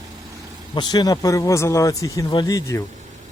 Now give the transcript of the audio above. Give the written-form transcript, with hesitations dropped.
Машина перевозила оцих інвалідів.